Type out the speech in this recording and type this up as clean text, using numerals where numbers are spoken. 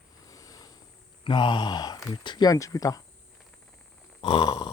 아, 특이한 집이다.